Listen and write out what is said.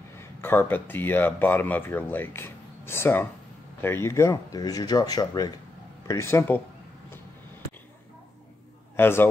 carp at the bottom of your lake. So there you go. There's your Dropshot rig. Pretty simple. As always,